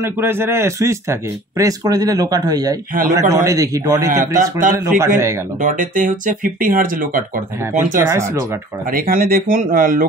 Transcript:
ইকুয়ালাইজারে switch থাকে, press করে দিলে লো কাট হয়ে যায়। হ্যাঁ, আমরা ডটে দেখি, ডটেতে প্রেস করে দিলে লো কাট হয়ে গেল। ডটেতে হচ্ছে 50 হার্জ লো কাট করা থাকে, 50 হার্জ লো কাট করা। আর এখানে দেখুন লো।